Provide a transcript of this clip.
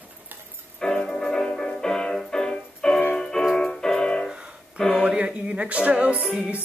Gloria in excelsis.